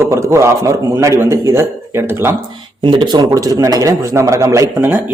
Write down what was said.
போகிறதுக்கு ஒரு half an ஹவருக்கு முன்னாடி வந்து இதை எடுத்துக்கலாம். இந்த டிப்ஸ் உங்களுக்கு பிடிச்சிருக்குன்னு நினைக்கிறேன். பிடிச்சிருந்தா மறக்காம லைக் பண்ணுங்க.